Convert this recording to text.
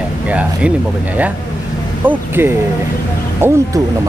Ya, ini mobilnya ya. Oke, untuk nomor